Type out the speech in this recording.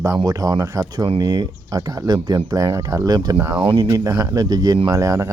บางบัวทองนะครับ ช่วงนี้อากาศเริ่มเปลี่ยนแปลงอากาศเริ่มจะหนาวนิดๆนะฮะเริ่มจะเย็นมาแล้วนะครับ